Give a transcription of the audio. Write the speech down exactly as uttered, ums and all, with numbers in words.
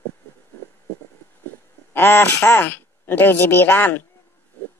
Aha, hynriew G B RAM.